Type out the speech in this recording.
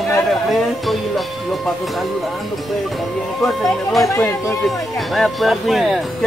Me refresco y lo paso saludando, pues, también. Entonces me voy, pues, entonces. Vaya, pues, Arwin.